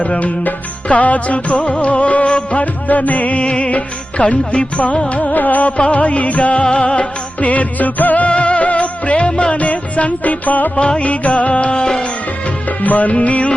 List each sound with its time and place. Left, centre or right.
0.0 s music: left
10.8 s music: left
12.8 s music: left